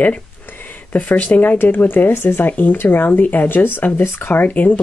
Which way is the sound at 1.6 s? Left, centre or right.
Left.